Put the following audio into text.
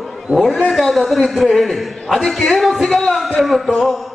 ಒಳ್ಳೇದಾದ್ರೂ ಇದ್ರೆ ಹೇಳಿ, ಅದಕ್ಕೆ ಏನು ಸಿಗಲ್ಲ ಅಂತ ಹೇಳ್ಬಿಟ್ಟು.